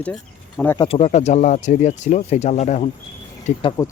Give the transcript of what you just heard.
মানে একটা ছোটো একটা জানলা ছেড়ে দেওয়া ছিল, সেই জানলাটা এখন ঠিকঠাক করছে।